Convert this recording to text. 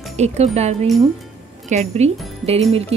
1 cup डाल रही हूँ Cadbury dairy milk की।